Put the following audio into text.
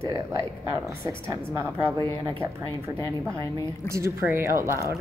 Did it like, I don't know, 6 times a mile probably, and I kept praying for Danny behind me. Did you pray out loud?